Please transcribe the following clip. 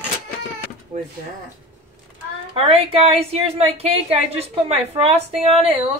What's that? Alright guys, here's my cake. I just put my frosting on it. It looks